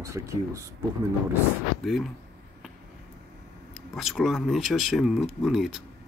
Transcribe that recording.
Mostra aqui os pormenores dele. Particularmente achei muito bonito.